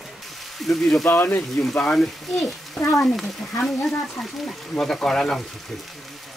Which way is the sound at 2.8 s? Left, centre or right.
Left.